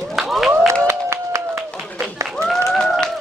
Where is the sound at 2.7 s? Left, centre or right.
Centre.